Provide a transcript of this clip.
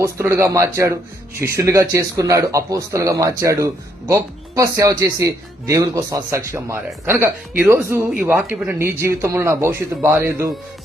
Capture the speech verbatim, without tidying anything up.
అపోస్తలుడుగా మార్చాడు, శిష్యునిగా చేసుకున్నాడు, అపోస్తలుగా మార్చాడు. గొప్ప సేవ చేసి దేవుని కోసం సాక్షిగా మారాడు. కనుక ఈరోజు ఈ వాక్యం పెట్టిన నీ జీవితంలో నా భవిష్యత్తు బాలేదు.